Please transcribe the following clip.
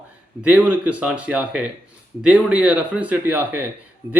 தேவனுக்கு சாட்சியாக, தேவனுடைய ரெப்ரசன்டேட்டிவாக.